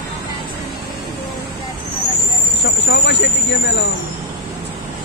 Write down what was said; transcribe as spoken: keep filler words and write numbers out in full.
శో- Shobha Shetty game ఎలా ఉంది?